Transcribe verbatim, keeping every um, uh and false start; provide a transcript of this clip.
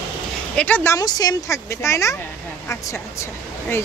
এটার দামও সেম থাকবে, তাই না? হ্যাঁ হ্যাঁ। আচ্ছা আচ্ছা, এই।